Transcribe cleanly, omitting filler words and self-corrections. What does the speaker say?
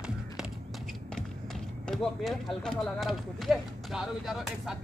देखो पैर हल्का सा लगा रहा उसको, ठीक है। चारों के चारों एक साथ।